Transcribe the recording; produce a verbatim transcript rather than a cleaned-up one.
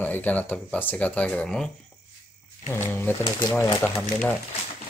ඒ ගැනත් අපි පස්සේ කතා කරමු. මෙතන තියෙනවා එයාට හම්බෙන.